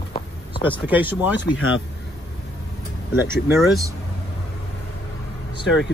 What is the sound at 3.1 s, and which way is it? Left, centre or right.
Speech, centre.